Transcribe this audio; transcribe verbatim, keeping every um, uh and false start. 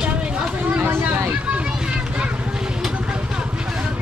Nice guy.